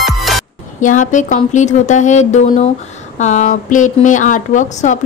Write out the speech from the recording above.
यहाँ पे कंप्लीट होता है दोनों प्लेट में आर्ट वर्क। सो आप।